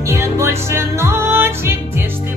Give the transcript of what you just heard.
Нет больше ночи, где ж ты?